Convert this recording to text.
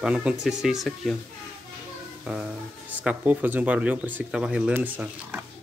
Pra não acontecer isso aqui, ó. Escapou, fazer um barulhão, parecia que tava relando essa.